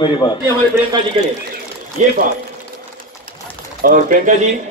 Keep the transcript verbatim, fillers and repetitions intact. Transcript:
मेरी बात। ये हमारे प्रियंका जी के लिए ये बात। और प्रियंका जी।